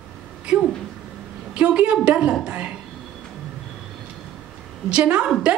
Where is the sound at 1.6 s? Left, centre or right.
Centre.